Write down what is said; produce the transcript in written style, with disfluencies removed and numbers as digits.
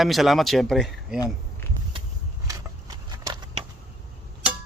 Maraming salamat syempre. Ayan.